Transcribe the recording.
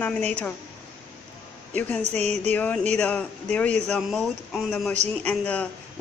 Laminator. You can see there is a mold on the machine, and